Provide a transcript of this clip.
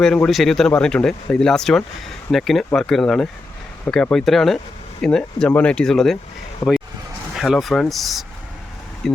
പേരും കൂടി ശരി ഉത്തരം പറഞ്ഞിട്ടുണ്ട്. ഇത് ലാസ്റ്റ് വൺ നെക്കിന് വർക്ക് വരുന്നതാണ്. ഓക്കെ, അപ്പോൾ ഇത്രയാണ് ഇന്ന് ജംബോ നൈറ്റീസ് ഉള്ളത്. അപ്പോൾ ഹലോ ഫ്രണ്ട്സ്.